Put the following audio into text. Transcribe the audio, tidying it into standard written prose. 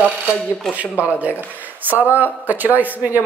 आपका ये पोर्शन बाहर आ जाएगा। सारा कचरा इसमें जमा।